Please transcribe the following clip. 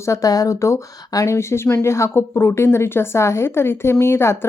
तयार होतो आणि विशेष म्हणजे हा खूप प्रोटीन रिच असा आहे. तर इथे मी रात्र